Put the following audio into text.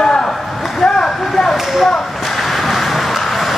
Good job, good job, good job.